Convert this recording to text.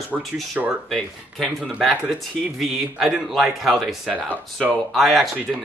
Were too short. They came from the back of the TV. I didn't like how they set out, so I actually didn't